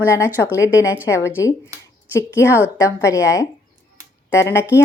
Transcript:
मुलांना चॉकलेट देण्याच्या ऐवजी चिक्की हा उत्तम पर्याय. तर नक्की.